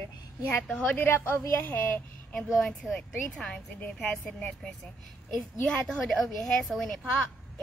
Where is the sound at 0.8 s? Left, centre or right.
Left.